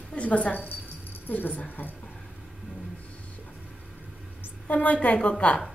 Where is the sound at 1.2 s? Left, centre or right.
Left.